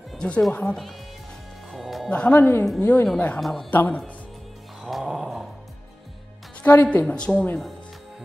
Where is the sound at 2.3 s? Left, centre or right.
Left.